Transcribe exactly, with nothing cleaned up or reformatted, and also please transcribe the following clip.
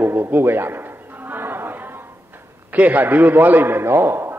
ကိုကိုးကွယ်ရမယ်။ခေတ်ဟာဒီလိုသွားလိမ့်မယ်နော်။